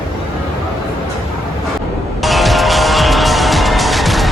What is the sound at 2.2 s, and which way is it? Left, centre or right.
Music, centre.